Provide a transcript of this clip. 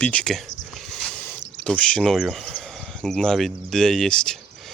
Пічки товщиною, навіть де є.